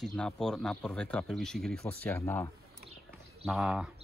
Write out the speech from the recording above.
Nápor vetra pri vyšších rýchlostiach na